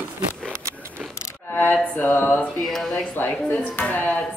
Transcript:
Pretzels. Felix likes his pretzels.